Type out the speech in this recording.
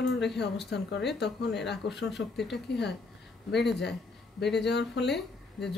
রেখে অবস্থান করে তখন এর আকর্ষণ শক্তিটা কি হয়? বেড়ে যায়। বেড়ে যাওয়ার ফলে যে